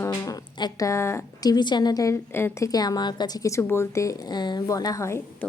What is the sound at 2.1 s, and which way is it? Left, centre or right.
Speech, left.